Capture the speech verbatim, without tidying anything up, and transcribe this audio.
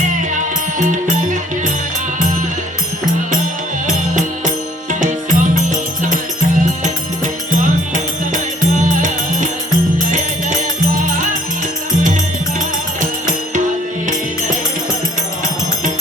Shri Swami Samarth, Shri Swami Samarth, Jai Jai Swami Samarth.